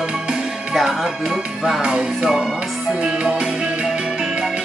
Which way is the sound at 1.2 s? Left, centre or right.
Centre.